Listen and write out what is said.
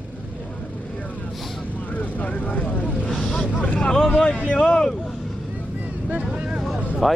Ho, voi, pli ho.